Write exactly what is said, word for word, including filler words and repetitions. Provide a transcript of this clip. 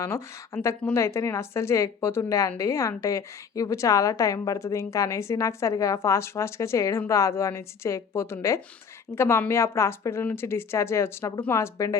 అంతకుముందు అయితే నేను అస్సలు చేయకపోతుండే అండి. అంటే ఇప్పుడు చాలా టైం పడుతుంది ఇంకా అనేసి నాకు సరిగా ఫాస్ట్ ఫాస్ట్గా చేయడం రాదు అనేసి చేయకపోతుండే. ఇంకా మమ్మీ అప్పుడు హాస్పిటల్ నుంచి డిశ్చార్జ్ అయ్యి వచ్చినప్పుడు మా హస్బెండ్.